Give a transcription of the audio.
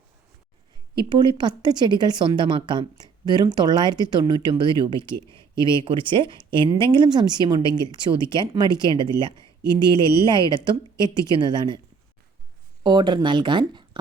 ഇപ്പോൾ ഈ 10 ചെടികൾ സ്വന്തമാക്കാം വെറും 999 രൂപയ്ക്ക്. ഇവയെക്കുറിച്ച് എന്തെങ്കിലും സംശയമുണ്ടെങ്കിൽ ചോദിക്കാൻ മടിക്കേണ്ടതില്ല. ഇന്ത്യയിലെ എല്ലായിടത്തും എത്തിക്കുന്നതാണ്. ഓർഡർ നൽകാൻ.